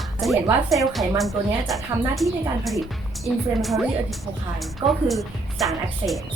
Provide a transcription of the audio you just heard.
จะเห็นว่าเซลล์ไขมันตัวนี้จะทำหน้าที่ในการผลิต inflammatory adipokine ก็คือสารอักเสบ